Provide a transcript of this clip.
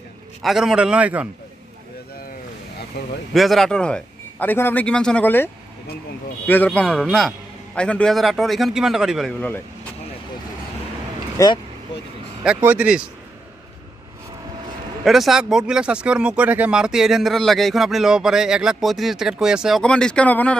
আগৰ মডেল ন এইখন? 2008ৰ হয়। আৰু এইখন আপুনি কিমান চনৰ ক'লে? 2015 না? আৰু এইখন 2008ৰ, এইখন কিমান টকা দিব লাগিব ল'লে? 1.35। এইটো চাওক, বহুতবিলাক ছাবস্ক্ৰাইবাৰ মোক কৈ থাকে মাৰুতি 800 লাগে, এইখন আপুনি ল'ব পাৰে। 1,35,000 টকাত কৈ আছে, অকণমান ডিছকাউণ্ট হ'ব ন?